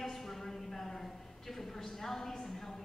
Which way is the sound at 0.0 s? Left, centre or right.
Centre.